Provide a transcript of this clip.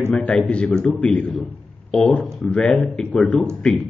मैं type is equal to P लिख दूं और where equal to T।